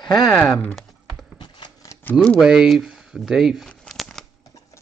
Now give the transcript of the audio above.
Ham. Blue Wave, Dave.